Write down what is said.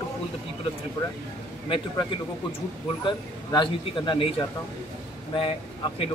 Fool the people of Tripura. मैं त्रिपुरा के लोगों को झूठ बोलकर राजनीति करना नहीं चाहता हूँ। मैं अपने।